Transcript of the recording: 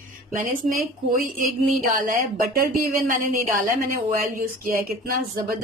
मैंने इसमें कोई एग नहीं डाला है, बटर भी इवन मैंने नहीं डाला है, मैंने ऑयल यूज किया है। कितना जबरदस्त।